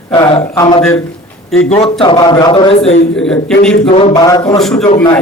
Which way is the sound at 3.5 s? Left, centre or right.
Left.